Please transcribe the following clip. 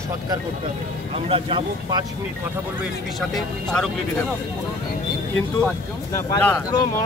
সৎকার করতে হবে। আমরা যাব, 5 মিনিট কথা বলবো এসপির সাথে, স্মারকলিপি দেবো, কিন্তু না পুরো।